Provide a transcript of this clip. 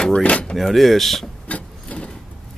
Great. Now this.